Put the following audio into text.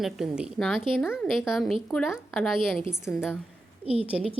ఉన్నట్టుంది. నాకేనా లేక మీకు కూడా అలాగే అనిపిస్తుందా? ఈ చలికి.